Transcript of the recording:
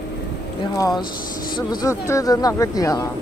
你好，是不是对着那个点啊？